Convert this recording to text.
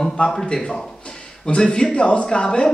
Bubble TV. Unsere vierte Ausgabe.